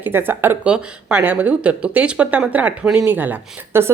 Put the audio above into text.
की त्याचा अर्क पाण्यामध्ये उतरतो. तेजपत्ता मात्र आठवणीने घाला. तसं.